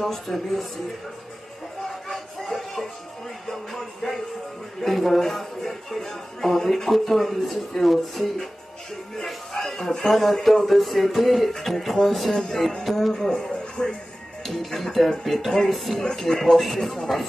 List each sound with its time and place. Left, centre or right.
0.0 s speech: centre
1.9 s a sound: centre
3.4 s music: centre
4.8 s speech: centre
9.1 s a sound: centre
10.0 s speech: centre
13.1 s speech: centre
14.4 s speech: centre
16.0 s speech: centre